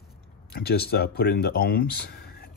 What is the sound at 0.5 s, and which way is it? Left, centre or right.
Speech, left.